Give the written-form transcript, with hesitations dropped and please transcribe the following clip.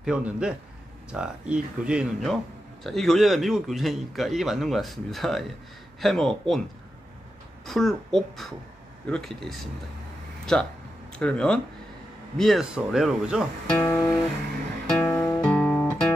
배웠는데, 자, 이 교재에는요. 자, 이 교재가 미국 교재니까 이게 맞는 것 같습니다. 예. Hammer on, pull off 이렇게 되어 있습니다. 자, 그러면 미에서 레로, 그죠?